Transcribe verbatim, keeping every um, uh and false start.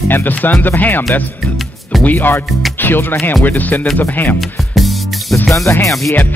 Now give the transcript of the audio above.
And the sons of Ham, that's, we are children of Ham. We're descendants of Ham. The sons of Ham, he had